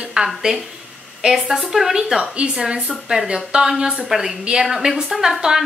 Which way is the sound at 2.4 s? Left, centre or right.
Right.